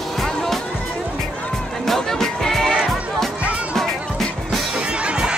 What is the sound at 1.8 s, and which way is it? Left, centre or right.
Music, centre.